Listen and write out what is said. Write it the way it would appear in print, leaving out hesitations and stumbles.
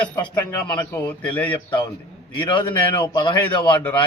స్పష్టంగా మనకు తెలియజెప్తా ఉంది. ఈరోజు నేను 15వ వార్డు.